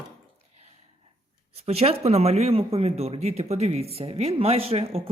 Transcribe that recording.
Спочатку намалюємо помідор. Діти, подивіться, він майже